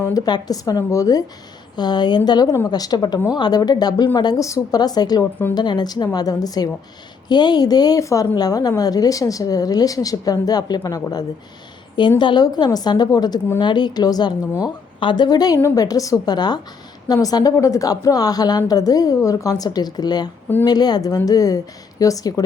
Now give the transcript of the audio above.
வந்து ப்ராக்டிஸ் பண்ணும்போது எந்த அளவுக்கு நம்ம கஷ்டப்பட்டோமோ அதை விட டபுள் மடங்கு சூப்பராக சைக்கிள் ஓட்டணும்னு தான் நினச்சி நம்ம அதை வந்து செய்வோம். ஏன் இதே ஃபார்முலாவை நம்ம ரிலேஷன்ஷிப்பில் வந்து அப்ளை பண்ணக்கூடாது? எந்த அளவுக்கு நம்ம சண்டை போடுறதுக்கு முன்னாடி க்ளோஸாக இருந்தோமோ அதை விட இன்னும் பெட்டர் சூப்பராக நம்ம சண்டை போடுறதுக்கு அப்புறம் ஆகலான்றது ஒரு கான்செப்ட் இருக்குது இல்லையா? உண்மையிலே அது வந்து யோசிக்கக்கூடிய.